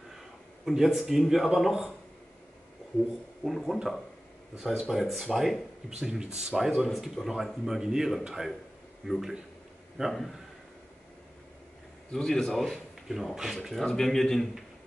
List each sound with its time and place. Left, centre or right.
0.7 s speech: centre
3.4 s speech: centre
10.0 s speech: centre
12.1 s speech: centre
12.5 s a man's voice: centre
13.8 s speech: centre